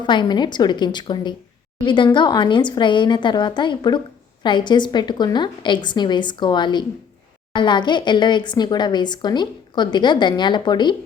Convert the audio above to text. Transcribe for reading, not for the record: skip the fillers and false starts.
5 minutes ఉడికించుకోండి. ఈ విధంగా ఆనియన్స్ ఫ్రై అయిన తర్వాత ఇప్పుడు ఫ్రై చేసి పెట్టుకున్న ఎగ్స్ని వేసుకోవాలి. అలాగే ఎల్లో ఎగ్స్ని కూడా వేసుకొని కొద్దిగా ధనియాల పొడి.